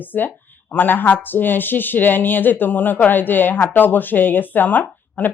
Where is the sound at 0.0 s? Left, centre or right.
Left.